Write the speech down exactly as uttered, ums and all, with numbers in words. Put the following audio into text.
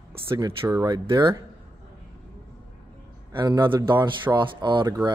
Signature right there. And another Don Strauss autograph.